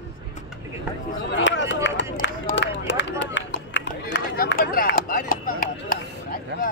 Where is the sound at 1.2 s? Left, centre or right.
Left.